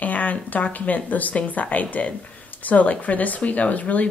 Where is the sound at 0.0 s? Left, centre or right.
Left.